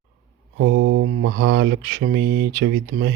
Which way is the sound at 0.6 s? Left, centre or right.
Right.